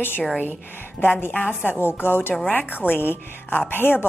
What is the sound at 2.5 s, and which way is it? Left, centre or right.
A woman's voice, left.